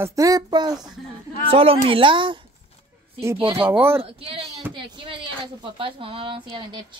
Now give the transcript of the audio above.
Las tripas, solo Milá. Si y por favor. Quieren, aquí me digan a su papá y su mamá, vamos a ir a vender.